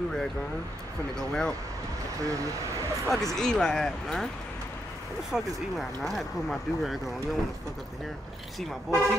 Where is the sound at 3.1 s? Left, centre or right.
Centre.